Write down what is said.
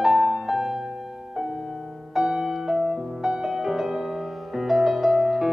(no speech)